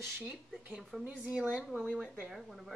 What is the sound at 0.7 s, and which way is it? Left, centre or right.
Speech, centre.